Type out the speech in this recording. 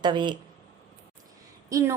ಇನ್ನು.